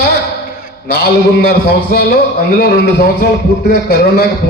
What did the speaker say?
4.5 సంవత్సరాలు, అందులో 2 సంవత్సరాలు పూర్తిగా కరోనాకు.